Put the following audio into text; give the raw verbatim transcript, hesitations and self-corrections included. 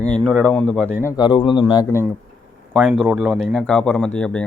இன்னொரு இடம் வந்து பார்த்தீங்கன்னா கரூர்லேருந்து மேற்கு நீங்கள் கோயம்புத்தூர் ரோட்டில் வந்தீங்கன்னா காப்பரமத்தி அப்படிங்கிற.